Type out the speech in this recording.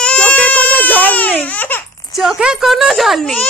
চোখে কোনো জল নেই, চোখে কোনো জল নেই।